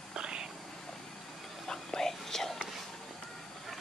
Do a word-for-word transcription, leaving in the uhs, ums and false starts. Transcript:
Bang Bengkel.